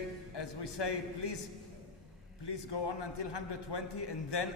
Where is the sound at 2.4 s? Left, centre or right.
Left.